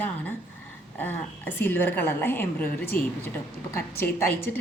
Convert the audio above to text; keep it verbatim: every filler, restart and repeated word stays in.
ഇതാണ് സിൽവർ കളറിലെ എംബ്രോയിഡറി ചെയ്യിപ്പിച്ചിട്ടോ. ഇപ്പോൾ കട്ട് ചെയ്ത് തയ്ച്ചിട്ട്.